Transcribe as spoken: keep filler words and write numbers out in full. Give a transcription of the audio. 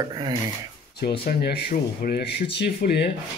哎，九三年十五福临，十七福临。